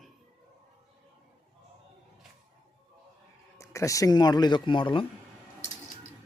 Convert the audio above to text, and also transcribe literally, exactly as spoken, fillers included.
Crushing model, ఇది ఒక model.